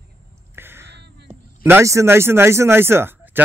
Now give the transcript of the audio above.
Nice, nice, nice, nice. 자,